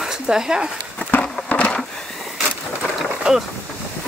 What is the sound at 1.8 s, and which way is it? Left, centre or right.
Skateboard, centre.